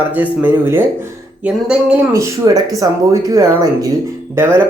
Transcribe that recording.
Chargers മെനുവിൽ എന്തെങ്കിലും issue ഇടയ്ക്ക് സംഭവിക്കുകയാണെങ്കിൽ.